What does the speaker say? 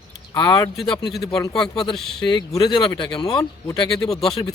আর যদি আপনি বলেন কক্সবাজার সেই গুড়ে জিলাপিটা কেমন, ওটাকে দেবো 10-এর ভিতরে।